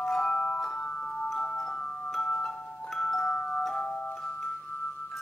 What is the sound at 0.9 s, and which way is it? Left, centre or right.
Glockenspiel, left.